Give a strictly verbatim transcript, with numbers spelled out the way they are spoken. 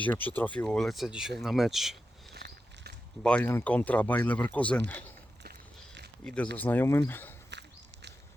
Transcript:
Się przytrafiło, lecę dzisiaj na mecz Bayern kontra Bayer Leverkusen. Idę ze znajomym.